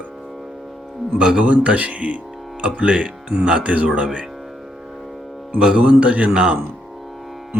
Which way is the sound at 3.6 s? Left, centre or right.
Right.